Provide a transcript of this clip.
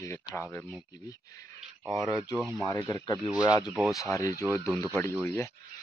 खराब है मुंह की भी। और जो हमारे घर का भी हुआ है, आज बहुत सारी जो धुंध पड़ी हुई है।